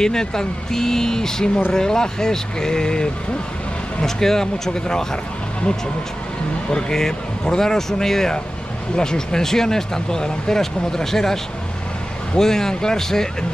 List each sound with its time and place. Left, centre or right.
0.0 s speech: centre
6.7 s speech: centre
12.4 s speech: centre